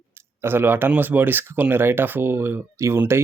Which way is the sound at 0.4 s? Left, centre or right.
Right.